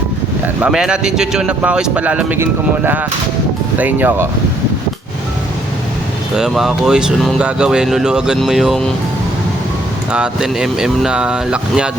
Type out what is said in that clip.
Yan. Mamaya natin tune up mga kuys, palalamigin ko muna ha. Antayin nyo ako. So yan mga kuys, ano mong gagawin, luluwagan mo yung 10 mm na lock niya.